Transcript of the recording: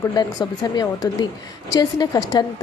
శుభ సమయం అవుతుంది. చేసిన కష్టాన్ని.